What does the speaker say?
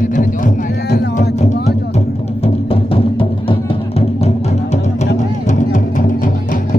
धीरे जोश में आ जाता है।